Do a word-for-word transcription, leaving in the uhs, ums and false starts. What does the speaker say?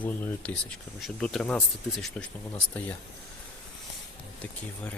Тисяч. Коротше, до тринадцяти тисяч точно вона стає. Ось такий варіант.